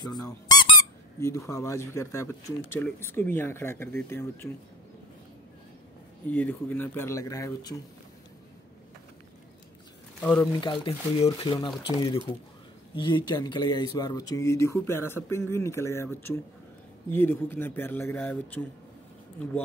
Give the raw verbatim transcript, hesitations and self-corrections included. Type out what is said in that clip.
खिलौना। ये देखो आवाज़ भी करता है बच्चों। चलो इसको भी यहाँ खड़ा कर देते हैं बच्चों। ये देखो कितना प्यारा लग रहा है बच्चों। और अब निकालते हैं कोई और खिलौना बच्चों। ये देखो ये क्या निकल गया इस बार बच्चों। ये देखो प्यारा सा पेंगुइन निकल गया बच्चों। ये देखो कितना प्यारा लग रहा है बच्चों। वाह।